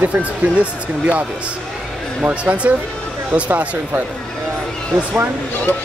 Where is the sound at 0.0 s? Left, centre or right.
Right.